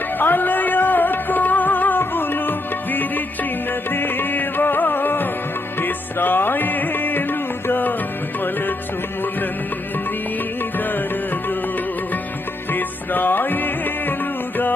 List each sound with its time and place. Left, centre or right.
0.2 s music: left
12.7 s music: left